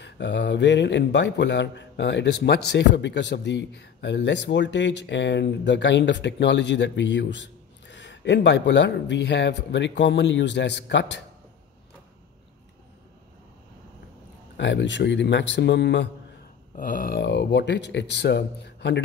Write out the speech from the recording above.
Wherein in bipolar, it is much safer because of the less voltage and the kind of technology that we use. In bipolar, we have very commonly used as cut. I will show you the maximum wattage. It's 100.